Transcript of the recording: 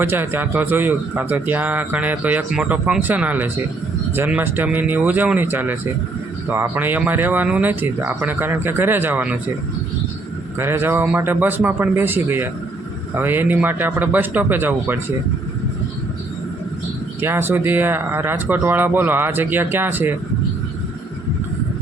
પહોંચ્યા ત્યાં તો જોયું કાં તો ત્યાં કણે તો એક મોટો ફંક્શન હાલે છે, જન્માષ્ટમીની ઉજવણી ચાલે છે. તો આપણે એમાં રહેવાનું નથી, આપણે કારણ કે ઘરે જવાનું છે. ઘરે જવા માટે બસમાં પણ બેસી ગયા. હવે એની માટે આપણે બસ સ્ટોપે જવું પડશે. ત્યાં સુધી આ રાજકોટવાળા બોલો, આ જગ્યા ક્યાં છે?